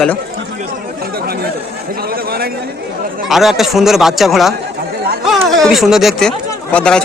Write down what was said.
গেল। আরো একটা সুন্দর বাচ্চা ঘোড়া, খুবই সুন্দর দেখতে। পর্দায়।